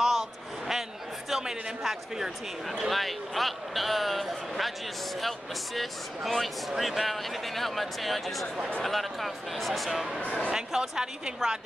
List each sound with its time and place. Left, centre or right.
0.0 s a sound: centre
1.3 s a man's voice: centre
5.8 s speech: centre
10.5 s a woman's voice: centre